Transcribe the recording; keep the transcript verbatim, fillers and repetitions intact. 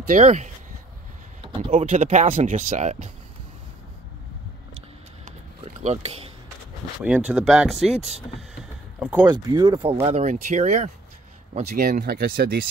There, and over to the passenger side. Quick look into the back seats. Of course, beautiful leather interior. Once again, like I said, these